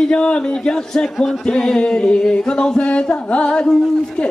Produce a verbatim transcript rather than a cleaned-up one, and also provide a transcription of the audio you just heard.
Mi garce quanti. Quand on fait à.